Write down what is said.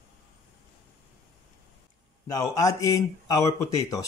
Now add in our potatoes.